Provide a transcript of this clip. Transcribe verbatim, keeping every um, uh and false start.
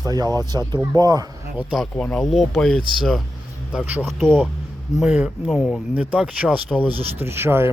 Стояла ця труба, отак вона лопається. Так що хто ми, ну, не так часто, але зустрічаємо.